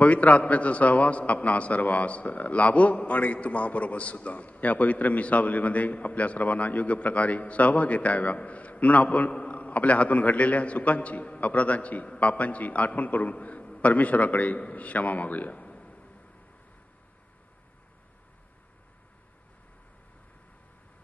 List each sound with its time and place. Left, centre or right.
0.0 s a man's voice: left